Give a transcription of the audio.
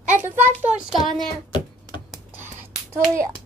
And the front door's gone now. Totally.